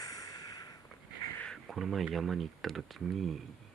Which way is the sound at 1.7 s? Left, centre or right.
Centre.